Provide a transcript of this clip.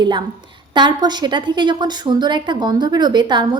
দিলাম। তারপর সেটা থেকে যখন সুন্দর একটা গন্ধ বেরোবে, তার মধ্যে।